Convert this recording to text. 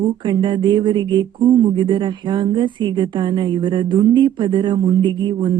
ಕಂಡ ದೇವರಿಗೆ ಕೂ ಮುಗಿದರ ಹ್ಯಾಂಗ ಸೀಗತಾನ ಇವರ ದುಂಡಿ ಪದರ ಮುಂಡಿಗಿ.